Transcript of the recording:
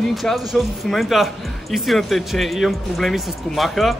Един час, защото в момента истината е, че имам проблеми с стомаха.